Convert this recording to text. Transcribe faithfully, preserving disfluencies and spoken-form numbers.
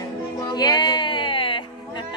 Yeah.